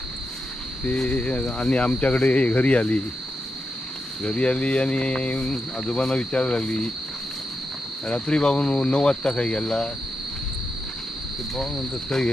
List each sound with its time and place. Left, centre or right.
1.0 s speech: left
4.2 s speech: left
5.4 s speech: left
8.1 s speech: left